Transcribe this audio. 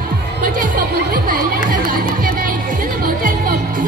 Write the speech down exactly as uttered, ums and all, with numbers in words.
Bộ trang phục mà quý vị đang theo dõi tiếp theo đây chính là bộ trang phục.